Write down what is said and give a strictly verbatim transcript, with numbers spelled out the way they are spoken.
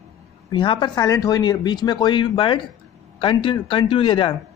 यहाँ पर साइलेंट हो ही नहीं, बीच में कोई भी word continue continue दिया जाए।